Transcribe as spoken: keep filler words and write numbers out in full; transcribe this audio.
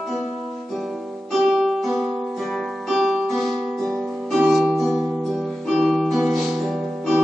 (no speech)